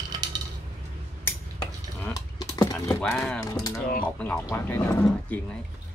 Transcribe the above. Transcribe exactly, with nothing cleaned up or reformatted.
Đó. Làm nhiều quá nó bột nó ngọt quá cái nó chiên đấy.